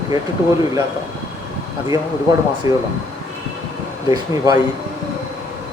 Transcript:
കേട്ടിട്ട് പോലും ഇല്ലാത്ത അധികം ഒരുപാട് മാസികകളുണ്ട്. ലക്ഷ്മിഭായി.